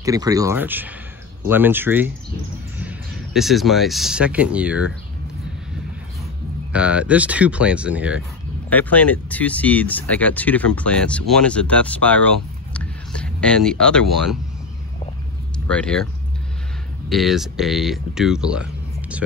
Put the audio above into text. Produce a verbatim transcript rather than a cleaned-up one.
Getting pretty large. Lemon tree. This is my second year. Uh, there's two plants in here. I planted two seeds. I got two different plants. One is a death spiral, and the other one right here is a Douglah.